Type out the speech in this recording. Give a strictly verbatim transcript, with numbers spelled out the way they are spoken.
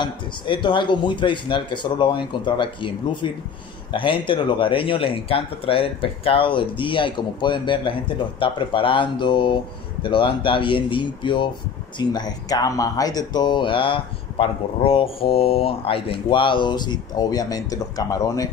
Esto es algo muy tradicional que solo lo van a encontrar aquí en Bluefield. La gente, los lugareños, les encanta traer el pescado del día y como pueden ver, la gente lo está preparando, te lo dan ya bien limpio, sin las escamas, hay de todo, ¿verdad? Pargo rojo, hay lenguados y obviamente los camarones.